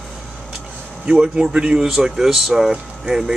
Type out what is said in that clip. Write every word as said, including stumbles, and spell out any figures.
You like more videos like this, uh, animation.